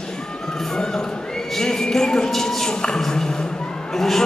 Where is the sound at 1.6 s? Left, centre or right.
Centre.